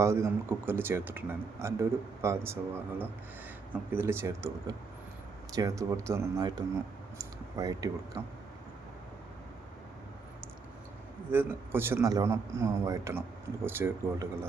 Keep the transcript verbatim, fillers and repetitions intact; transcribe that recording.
പകുതി നമ്മൾ കുക്കറിൽ ചേർത്തിട്ടുണ്ടായിരുന്നു. അതിന്റെ ഒരു പാതി സവാള നമുക്കിതിൽ ചേർത്ത് കൊടുക്കാം. ചേർത്ത് കൊടുത്ത് നന്നായിട്ടൊന്ന് വഴറ്റി കൊടുക്കാം. ഇത് കുറച്ച് നല്ലോണം വഴറ്റണം, കുറച്ച് ഗോൾഡ് കളർ.